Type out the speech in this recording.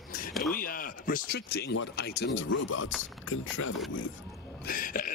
We are restricting what items robots can travel with.